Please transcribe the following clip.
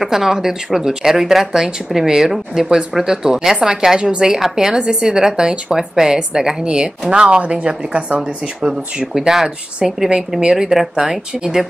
Trocando a ordem dos produtos. Era o hidratante primeiro, depois o protetor. Nessa maquiagem eu usei apenas esse hidratante com FPS da Garnier. Na ordem de aplicação desses produtos de cuidados, sempre vem primeiro o hidratante e depois